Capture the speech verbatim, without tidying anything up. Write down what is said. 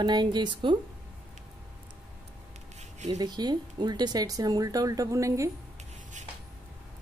बनाएंगे इसको। ये देखिए उल्टे साइड से हम उल्टा उल्टा बुनेंगे।